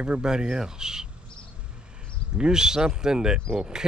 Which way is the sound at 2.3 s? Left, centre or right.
Centre.